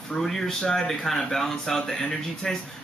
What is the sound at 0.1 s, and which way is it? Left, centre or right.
Speech, centre.